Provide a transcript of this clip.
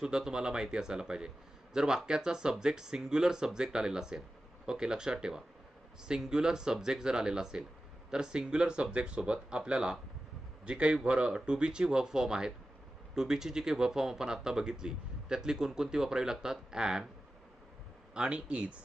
सुद्धा तुम्हाला माहिती असायला पाहिजे. जर वाक्याचा subject singular subject आलेला असेल, ओके, लक्षात ठेवा, सिंग्युलर सब्जेक्ट जर आलेला असेल तर सिंग्युलर सब्जेक्टसोबत आपल्याला जी काही टू बीची वर्ब फॉर्म आहेत, टू बीची जी काही वर्ब फॉर्म आपण आत्ता बघितली, त्यातली कोणकोणती वापरावी लागतात? ॲम आणि इज.